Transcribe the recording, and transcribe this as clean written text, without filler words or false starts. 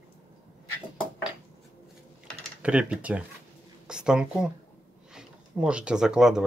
Крепите к станку. Можете закладывать.